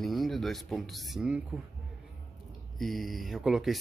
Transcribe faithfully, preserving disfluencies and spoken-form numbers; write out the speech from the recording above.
Lindo, dois ponto cinco. E eu coloquei